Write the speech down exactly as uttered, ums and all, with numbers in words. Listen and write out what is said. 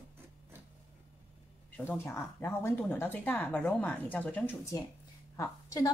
手动调啊，然后温度扭到最大，Varoma 也叫做蒸煮键。好，这道。